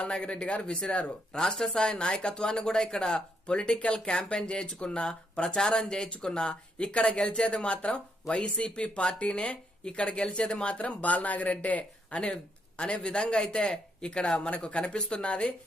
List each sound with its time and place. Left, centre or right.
0.0 s speech: left
12.2 s speech: left